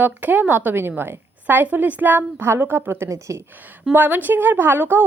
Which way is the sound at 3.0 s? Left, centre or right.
Right.